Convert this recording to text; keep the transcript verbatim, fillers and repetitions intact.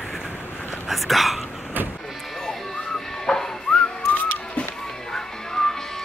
Let's go.